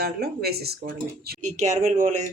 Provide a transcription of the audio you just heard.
దాంట్లో వేసేసుకోవడమే. ఈ caramel bowl.